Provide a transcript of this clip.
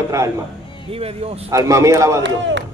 Nuestra alma. Vive Dios. Alma mía, alaba a Dios.